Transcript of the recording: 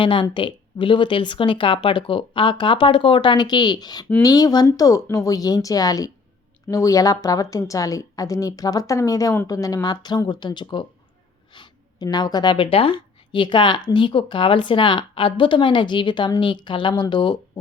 అంతే, విలువ తెలుసుకొని కాపాడుకో. ఆ కాపాడుకోవటానికి నీ వంతు నువ్వు ఏం చేయాలి, నువ్వు ఎలా ప్రవర్తించాలి, అది నీ ప్రవర్తన మీదే ఉంటుందని మాత్రం గుర్తుంచుకో. విన్నావు కదా బిడ్డ? ఇక నీకు కావలసిన అద్భుతమైన జీవితం నీ కళ్ళ ముందు.